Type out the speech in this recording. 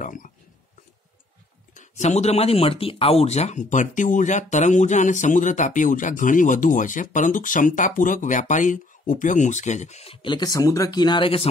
સમુદ્રમાંથી મળતી આ ઉર્જા ભરતી ઉર્જા, તરંગ ઉર્જા અને સમુદ્ર તાપીય ઉર્જા ઘણી વધુ હોય છે, પરંતુ ક્ષમતાપૂર્વક વ્યાપારી ઉપયોગ મુશ્કેલ છે. એટલે કે સમુદ્ર કિનારે કે